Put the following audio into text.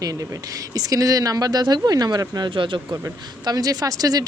নিয়ে নেবেন। স্ক্রিনে যে নাম্বার দেওয়া থাকবে ওই নাম্বার আপনারা যোগাযোগ করবেন। তো আমি যে ফার্স্টে যে